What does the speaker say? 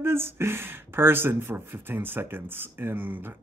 This person for 15 seconds, and